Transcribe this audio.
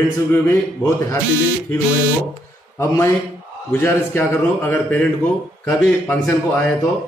Parents को भी बहुत हैप्पीली फील हुए हो। अब मैं गुजारिश क्या कर रहा हूँ, अगर पेरेंट को कभी फंक्शन को आए तो।